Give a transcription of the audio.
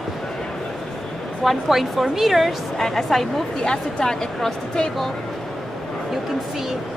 1.4 meters, and as I move the Acetag across the table, you can see